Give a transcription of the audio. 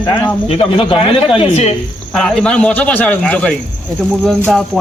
એ તો અમે તો ગમે તે કરીએ. રાતે મારો મોચો પસાડ્યો ઊંચો કરીને. એ તો હું.